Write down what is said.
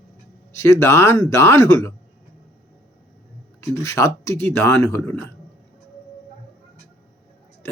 সে দান দান হলো, কিন্তু সাত্ত্বিকী দান হলো না।